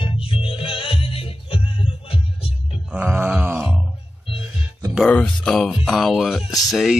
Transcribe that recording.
Wow. The birth of our Savior.